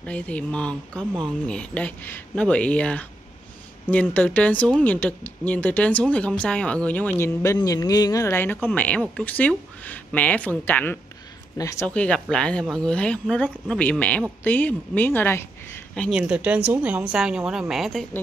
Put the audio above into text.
Đây thì mòn, có mòn nhẹ. Đây nó bị nhìn từ trên xuống, nhìn từ trên xuống thì không sao nha mọi người, nhưng mà nhìn bên nhìn nghiêng á, ở đây nó có mẻ một chút xíu, mẻ phần cạnh nè. Sau khi gặp lại thì mọi người thấy không? Nó bị mẻ một tí, một miếng ở đây. Nhìn từ trên xuống thì không sao, nhưng mà nó mẻ tới.